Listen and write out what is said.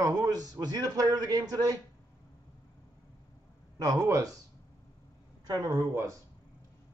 No, was he the player of the game today? No, who was? I'm trying to remember who it was.